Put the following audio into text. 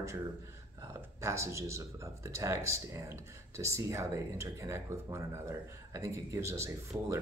Larger passages of the text and to see how they interconnect with one another. I think it gives us a fuller